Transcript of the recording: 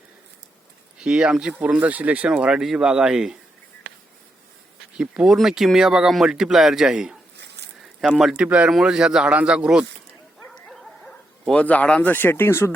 ही आमची पुरंदर सिलेक्शन व्हरायटीची बाग आहे. ही पूर्ण किमया बघा मल्टीप्लायरची आहे. ह्या मल्टीप्लायरमुळेच ह्या झाडांचा ग्रोथ व झाडांचं सेटिंगसुद्धा.